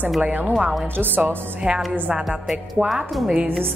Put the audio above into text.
Assembleia anual entre os sócios, realizada até 4 meses.